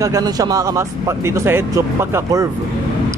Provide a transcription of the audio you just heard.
Ganun siya mga kamas dito sa head tube pagka-curve.